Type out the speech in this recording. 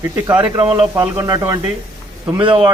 ఇట్టి కార్యక్రమంలో పాల్గొన్నటువంటి 9వ.